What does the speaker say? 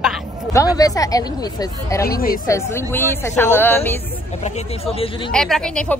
Bafo. Vamos ver se é linguiças. Era linguiças. Linguiças, salames. É pra quem tem fobia de linguiça. É pra quem tem fobia.